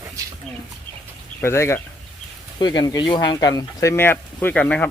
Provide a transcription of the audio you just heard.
ไปได้กะ คุยกันก็อยู่ห่างกันใส่แมสคุยกันนะครับ